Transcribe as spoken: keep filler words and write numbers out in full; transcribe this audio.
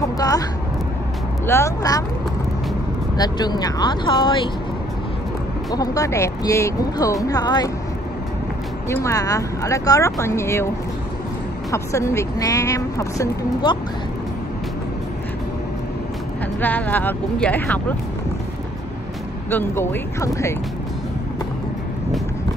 Không có lớn lắm, là trường nhỏ thôi, cũng không có đẹp gì, cũng thường thôi. Nhưng mà ở đây có rất là nhiều học sinh Việt Nam, học sinh Trung Quốc, thành ra là cũng dễ học lắm, gần gũi, thân thiện.